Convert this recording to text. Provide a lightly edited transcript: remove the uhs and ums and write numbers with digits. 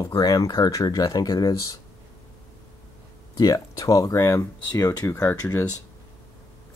Gram cartridge, I think it is. Yeah, 12 gram CO2 cartridges.